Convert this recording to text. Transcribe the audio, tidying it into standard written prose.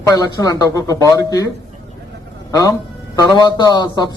30 లక్షలు అంట ఒక్కొక్క బార్కి. తర్వాత సబ్.